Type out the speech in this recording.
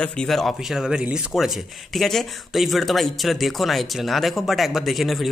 Free fire অফিসিয়ালভাবে release করেছে, ঠিক আছে? তো এই ভিডিওটা তোমরা ইচ্ছে হলে দেখো, না ইচ্ছে না দেখো, বাট একবার দেখে নিও ফ্রি।